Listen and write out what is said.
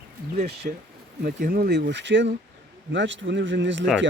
Ближче натягнули вощину, значить, вони вже не злетять.